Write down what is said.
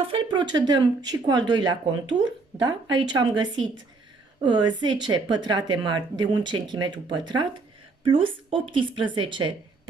La fel procedăm și cu al doilea contur, da? Aici am găsit 10 pătrate mari de 1 cm pătrat plus 18